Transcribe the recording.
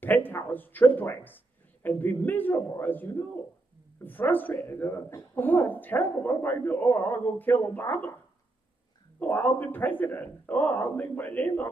Penthouse, triplex, and be miserable, as you know, and frustrated. Oh, it's terrible. What am I going to do? Oh, I'll go kill Obama. Oh, I'll be president. Oh, I'll make my name. I'll